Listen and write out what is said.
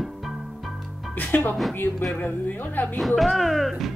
Vamos bien, verga. Hola, amigos.